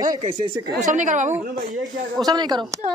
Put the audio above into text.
कैसे ऐसे वो सब नहीं करो बाबू, वो सब नहीं करो।